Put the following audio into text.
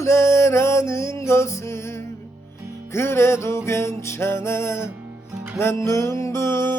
벌레라는 것을. 그래도 괜찮아. 난 눈.